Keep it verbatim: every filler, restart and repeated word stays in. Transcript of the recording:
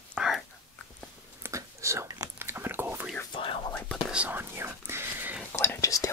Alright. So, I'm gonna go over your file while I put this on you. Go ahead and just tell